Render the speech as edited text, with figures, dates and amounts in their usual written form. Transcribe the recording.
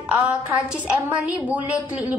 Crunchies Almond ni boleh klik.